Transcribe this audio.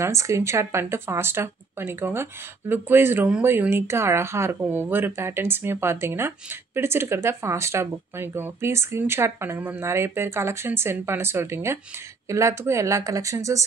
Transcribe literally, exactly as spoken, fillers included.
Screenshot பண்ணிட்டு ஃபாஸ்ட்டாக book பண்ணிக்கோங்க. லுக் வைஸ் ரொம்ப யூனிக்காக அழகாக இருக்கும். ஒவ்வொரு பேட்டர்ன்ஸுமே பார்த்தீங்கன்னா பிடிச்சிருக்கிறத ஃபாஸ்ட்டாக புக் பண்ணிக்கோங்க. ப்ளீஸ் ஸ்க்ரீன்ஷாட் பண்ணுங்கள் மேம். நிறைய பேர் கலெக்ஷன் சென்ட் பண்ண சொல்கிறீங்க. எல்லாத்துக்கும் எல்லா கலெக்ஷன்ஸும்.